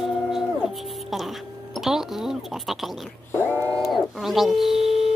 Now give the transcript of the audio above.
Let's gonna prepare it and let's go start cutting now. Or engraving.